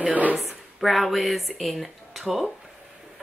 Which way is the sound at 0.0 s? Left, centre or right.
Right.